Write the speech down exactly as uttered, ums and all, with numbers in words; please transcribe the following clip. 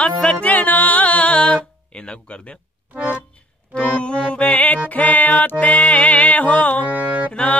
सजना। इन्ना को कर दियां। तू वेखिया ते हो ना।